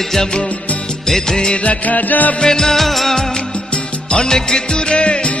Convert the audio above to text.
যাব, বেঁধে রাখা যাবে না, অনেক দূরে।